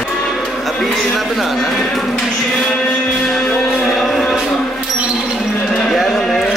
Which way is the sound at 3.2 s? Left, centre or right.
Centre.